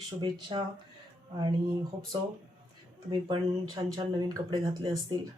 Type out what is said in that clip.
शुभेच्छा आणि hope so तुम्ही पण छान छान नवीन कपडे घातले असतील.